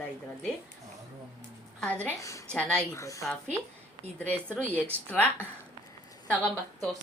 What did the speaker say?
ಇದರಲ್ಲಿ. ಆದರೆ ಚೆನ್ನಾಗಿದೆ ಕಾಫಿ. ಇದ್ರ ಹೆಸರು ಎಕ್ಸ್ಟ್ರಾ. ತಗೊಂಬ, ತೋರ್ಸ್.